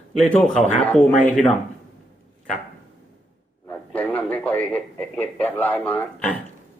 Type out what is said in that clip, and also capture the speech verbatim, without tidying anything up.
เลยโทรเข้าหาปูใหม่พี่น้อง ครับ เสียงนั้นไม่ค่อยเฮ็ดเฮ็ด add ไลน์มา อ่ะ